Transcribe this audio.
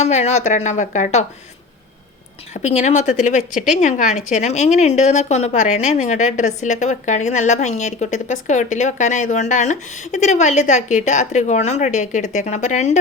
വേണോ അത്ര എണ്ണം വെക്കാം കേട്ടോ. അപ്പോൾ ഇങ്ങനെ മൊത്തത്തിൽ വെച്ചിട്ട് ഞാൻ കാണിച്ചു തരാം എങ്ങനെയുണ്ട് എന്നൊക്കെ ഒന്ന് പറയണേ. നിങ്ങളുടെ ഡ്രസ്സിലൊക്കെ വെക്കുകയാണെങ്കിൽ നല്ല ഭംഗിയായിരിക്കും. ഇതിപ്പോൾ സ്കേർട്ടിൽ വെക്കാനായതുകൊണ്ടാണ് ഇത്തിരി വലുതാക്കിയിട്ട് ആ ത്രികോണം റെഡിയാക്കി എടുത്തേക്കണം. അപ്പോൾ രണ്ട്